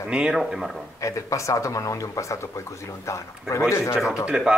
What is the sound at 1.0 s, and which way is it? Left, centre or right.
Speech, left.